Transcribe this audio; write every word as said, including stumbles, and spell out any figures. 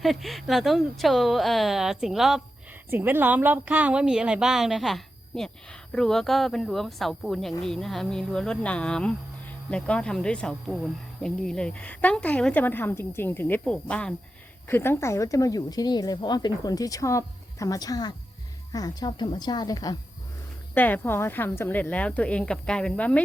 เราต้องโชว์เอ่อสิ่งรอบสิ่งแวดล้อมรอบข้างว่ามีอะไรบ้างนะคะ เนี่ยรั้วก็เป็นรั้วเสาปูนอย่างดีนะคะ มีรั้วลวดหนาม แล้วก็ทำด้วยเสาปูนอย่างดีเลย ตั้งใจว่าจะมาทำจริง ๆ ถึงได้ปลูกบ้าน คือตั้งใจว่าจะมาอยู่ที่นี่เลย เพราะว่าเป็นคนที่ชอบธรรมชาติค่ะชอบธรรมชาติเลยค่ะ แต่พอทำสำเร็จแล้วตัวเองกลับกลายเป็นว่าไม่